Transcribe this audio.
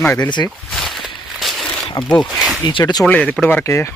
నాకు తెలిసి. అబ్బో, ఈ చెట్టు చూడలేదు ఇప్పటి వరకే.